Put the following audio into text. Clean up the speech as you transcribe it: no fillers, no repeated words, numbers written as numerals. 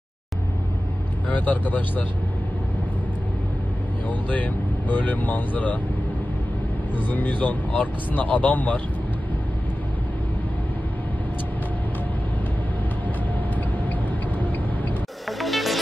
Evet arkadaşlar. Yoldayım. Böyle bir manzara. Hızım 110. Arkasında adam var.